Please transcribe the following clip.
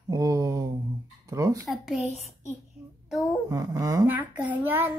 Oh, terus? Habis itu naganya.